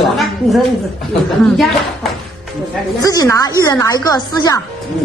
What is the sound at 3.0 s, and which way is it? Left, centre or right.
Speech, centre.